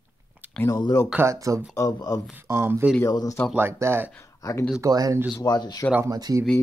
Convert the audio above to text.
You know, little cuts of videos and stuff like that. I can just go ahead and just watch it straight off my TV.